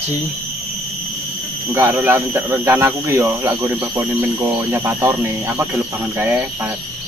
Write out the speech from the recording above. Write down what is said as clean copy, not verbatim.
Enggak, rencanaku ki yo lak gone Mbah Ponimin ko nyapator nih, aku ada lebangan kae.